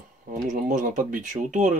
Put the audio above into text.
Можно подбить еще уторы.